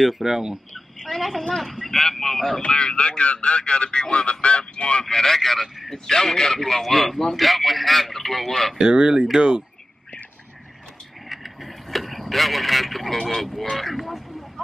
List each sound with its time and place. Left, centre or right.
0.0 s speech: centre
1.0 s a man's voice: centre
2.6 s speech: left
5.0 s a man's voice: centre
8.7 s speech: right
11.2 s vehicle: centre